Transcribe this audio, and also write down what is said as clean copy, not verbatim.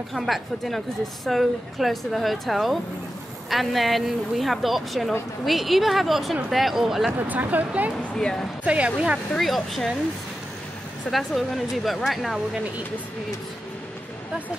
Come back for dinner because it's so close to the hotel. And then we have the option of, we either have the option of there or like a taco place. Yeah. So yeah, we have three options. So that's what we're gonna do. But right now we're gonna eat this food. That's